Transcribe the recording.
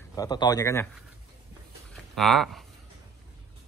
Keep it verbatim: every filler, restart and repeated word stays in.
Cỡ to to nha cả nhà. Đó.